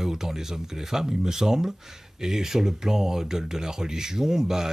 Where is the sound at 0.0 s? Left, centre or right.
Centre.